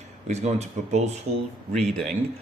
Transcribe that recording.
He's going to purposeful reading.